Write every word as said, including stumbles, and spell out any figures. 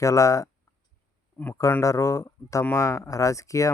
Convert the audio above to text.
ಕೆಲ ಮುಖಂಡರು ತಮ್ಮ ರಾಜಕೀಯ.